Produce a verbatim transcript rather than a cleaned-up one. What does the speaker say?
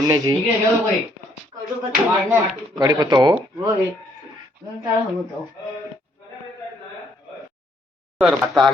फोडण्याची. कडूपत्ता नाही ना. कढीपत्ता हो. होय, नंतर हवं तो. तर आता.